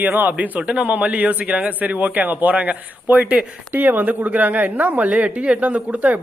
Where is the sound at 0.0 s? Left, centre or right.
Right.